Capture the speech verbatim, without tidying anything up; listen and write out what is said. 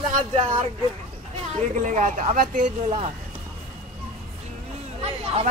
यार निकलेगा तो अबे तेज बोला।